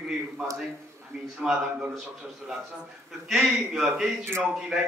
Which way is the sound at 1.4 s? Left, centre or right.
Centre.